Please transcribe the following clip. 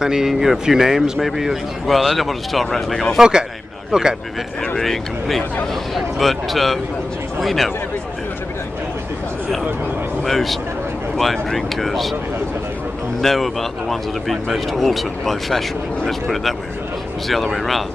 Any, a few names maybe? Well, I don't want to start rattling off. Okay. Name now, it would be very, very incomplete. But we know most wine drinkers know about the ones that have been most altered by fashion. Let's put it that way. It's the other way round.